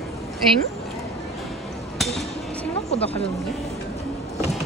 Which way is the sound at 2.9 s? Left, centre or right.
Left.